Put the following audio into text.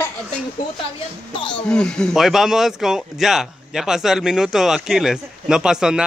Te enjuta bien todo. Hoy vamos con... Ya pasó el minuto Aquiles. No pasó nada.